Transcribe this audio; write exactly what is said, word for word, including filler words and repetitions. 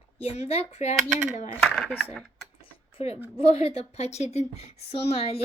Yanında kurabiyem de var arkadaşlar. Bu arada paketin son hali.